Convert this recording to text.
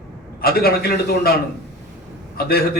അത് കണക്കിലെടുത്തുകൊണ്ടാണ് അദ്ദേഹത്തിന്.